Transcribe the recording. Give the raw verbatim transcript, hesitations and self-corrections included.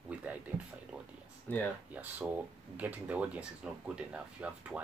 with the identified audience. Yeah. Yeah, so getting the audience is not good enough. You have to